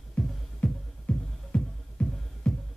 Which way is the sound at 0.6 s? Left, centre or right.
Left.